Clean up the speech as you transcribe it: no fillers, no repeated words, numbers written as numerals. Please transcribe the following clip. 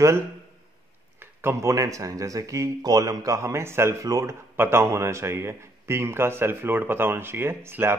Components हैं, जैसे कि कॉलम का हमें सेल्फ लोड पता होना चाहिए, बीम का सेल्फ लोड पता होना चाहिए, स्लैब।